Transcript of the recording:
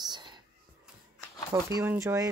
Hope you enjoyed.